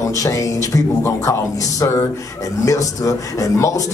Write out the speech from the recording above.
Change. People were gonna call me sir and mister, and most